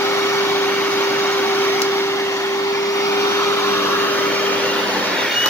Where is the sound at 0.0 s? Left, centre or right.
Left.